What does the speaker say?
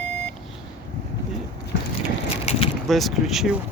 І без ключів.